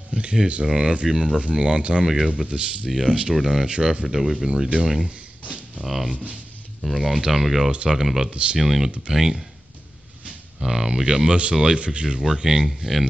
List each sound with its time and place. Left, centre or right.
0.1 s a sound: right
0.7 s speech: centre
2.0 s speech: centre
2.4 s speech: right
3.1 s speech: centre
3.6 s speech: right
4.5 s speech: right
5.9 s speech: centre
8.3 s speech: right
8.5 s speech: centre
10.6 s speech: centre
12.3 s speech: centre